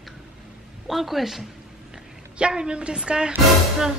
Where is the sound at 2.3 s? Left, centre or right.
Right.